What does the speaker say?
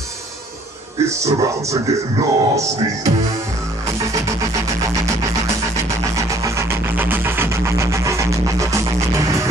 It's about to get nasty.